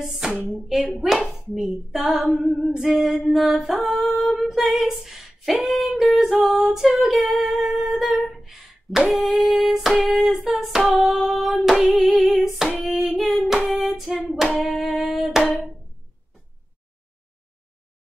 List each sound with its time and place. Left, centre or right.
0.0 s female singing: centre
0.7 s speech: centre
1.0 s female singing: centre
9.1 s hands: centre